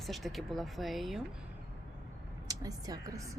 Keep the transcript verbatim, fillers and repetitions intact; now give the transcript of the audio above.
Все ж таки була феєю. Ось ця красуня.